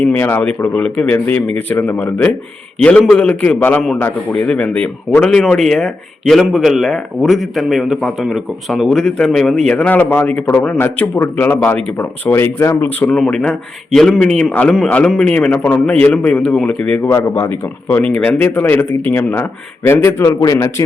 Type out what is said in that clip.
இன்மையால் அவதிப்படுபவர்களுக்கு வெந்தயம் மிகச்சிறந்த மருந்து. எலும்புகளுக்கு பலம் உண்டாக்கக்கூடியது வெந்தயம். உடலினுடைய எலும்புகளில் உறுதித்தன்மை வந்து பார்த்தோம் இருக்கும். ஸோ அந்த உறுதித்தன்மை வந்து எதனால் பாதிக்கப்படும் அப்படின்னா நச்சு பொருட்களால் பாதிக்கப்படும். ஸோ ஒரு எக்ஸாம்பிளுக்கு சொல்லணும் அப்படின்னா அலுமினியம் என்ன பண்ணணும்னா எலும்பை வந்து உங்களுக்கு வெகுவாக பாதிக்கும். இப்போ நீங்கள் வெந்தயத்தில் எடுத்துக்கிட்டீங்க அப்படின்னா வெந்தயத்தில் இருக்கக்கூடிய நச்சு